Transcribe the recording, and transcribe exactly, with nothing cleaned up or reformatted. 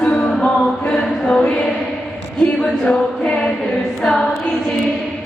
목, 금, 토, 일 기분 좋게 들썩이지.